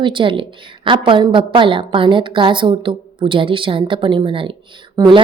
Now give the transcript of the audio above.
विचारले, आपण बाप्पाला पाण्यात का सोडतो? पुजारी शांतपणे म्हणाले, मुलांना.